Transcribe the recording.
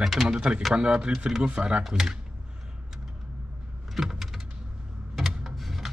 In modo tale che quando apri il frigo farà così.